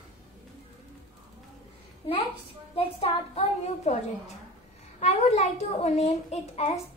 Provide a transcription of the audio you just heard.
Next, let's start a new project. I would like to name it as